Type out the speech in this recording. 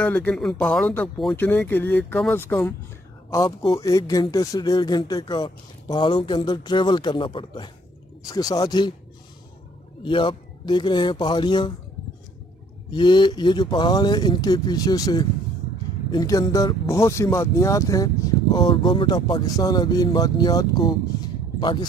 लेकिन उन पहाड़ों तक पहुंचने के लिए कम अज़ कम आपको 1 घंटे से 1.5 घंटे का पहाड़ों के अंदर ट्रेवल करना पड़ता है। इसके साथ ही ये आप देख रहे हैं पहाड़ियाँ, ये जो पहाड़ हैं इनके पीछे से इनके अंदर बहुत सी मादनियात हैं और गवर्नमेंट ऑफ पाकिस्तान अभी इन मादनियात को पाकिस्तान।